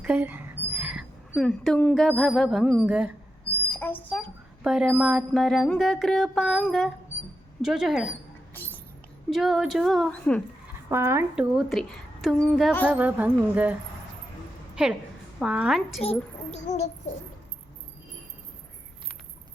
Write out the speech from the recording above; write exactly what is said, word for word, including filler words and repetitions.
ಕ ಹ್ಮ್, ತುಂಗ ಭವಭಂಗ ಪರಮಾತ್ಮ ರಂಗ ಕೃಪಾಂಗ. ಜೋ ಜೋ ಹೇಳ, ಜೋ ಜೋ. ಹ್ಞೂ, one two three. Tunga ಭವಭಂಗ ಹೇಳು. One two.